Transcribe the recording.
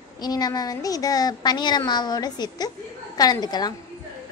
இனி நம்ம வந்து இதை பணியார மாவோடு சேர்த்து கலந்துக்கலாம்.